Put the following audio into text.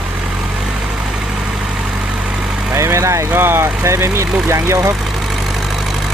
ไปไม่ได้ก็ใช้ใบมีดรูปอย่างเดียวครับ